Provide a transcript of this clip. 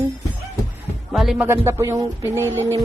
Bali maganda po yung pinili ni